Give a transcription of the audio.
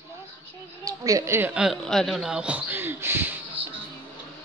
Yeah, I don't know.